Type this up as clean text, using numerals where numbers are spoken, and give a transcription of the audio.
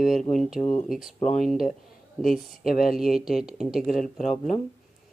We are going to explain this evaluated integral problem.